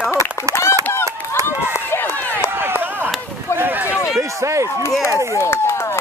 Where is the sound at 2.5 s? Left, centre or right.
Right.